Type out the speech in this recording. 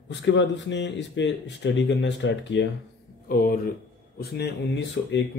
उसके बाद उसने इस पे स्टडी करना स्टार्ट किया और उसने 1901